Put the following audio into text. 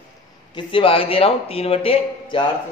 किससे भाग दे रहा हूं, 3/4 से।